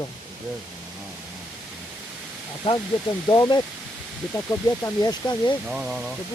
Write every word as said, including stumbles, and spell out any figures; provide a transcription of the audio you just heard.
Dzierżon, aha, aha. A tam, gdzie ten domek, gdzie ta kobieta mieszka, nie? No, no, no. To był